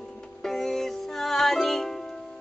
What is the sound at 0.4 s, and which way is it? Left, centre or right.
Music, centre.